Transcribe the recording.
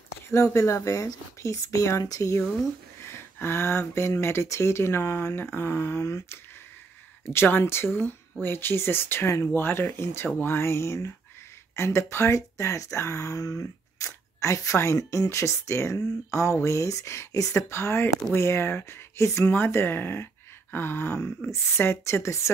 Hello, beloved. Peace be unto you. I've been meditating on John 2, where Jesus turned water into wine. And the part that I find interesting always is the part where his mother said to the